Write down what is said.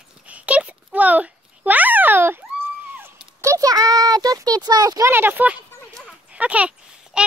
Könnt's, wow. Wow! Könnt ihr durch die zwei Kleine davor? Okay.